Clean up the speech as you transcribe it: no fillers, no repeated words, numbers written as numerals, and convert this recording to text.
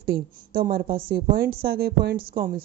तो हमारे पास ये पॉइंट्स आ गए। पॉइंट्स को हम इस